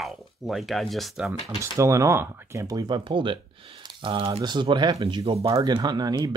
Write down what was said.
Like, I'm still in awe. I can't believe I pulled it. This is what happens. You go bargain hunting on eBay.